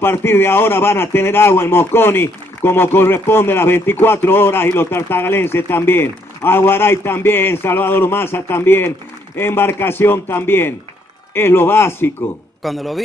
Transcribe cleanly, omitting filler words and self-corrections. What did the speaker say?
Partir de ahora van a tener agua en Mosconi, como corresponde a las 24 horas, y los tartagalenses también. Aguaray también, Salvador Maza también, Embarcación también. Es lo básico. Cuando lo vi.